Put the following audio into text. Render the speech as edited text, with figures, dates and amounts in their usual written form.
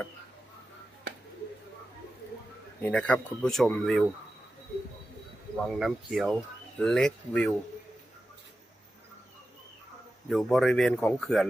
นี่นะครับคุณผู้ชมวิว วังน้ำเขียวเล็กวิว อยู่บริเวณของเขื่อน